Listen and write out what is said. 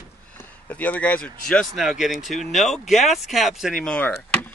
that the other guys are just now getting to. No gas caps anymore.